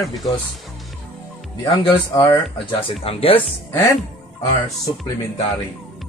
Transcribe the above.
Because the angles are adjacent angles and are supplementary.